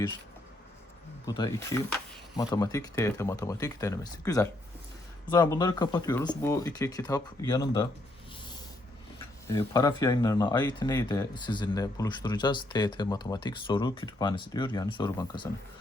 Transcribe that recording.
Bu da 2 matematik, TYT matematik denemesi. Güzel. O zaman bunları kapatıyoruz. Bu iki kitap yanında Paraf yayınlarına ait neyi de sizinle buluşturacağız? TYT Matematik Soru Kütüphanesi diyor. Yani soru bankasını.